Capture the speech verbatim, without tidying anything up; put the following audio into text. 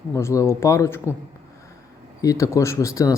можливо, парочку. І також вести на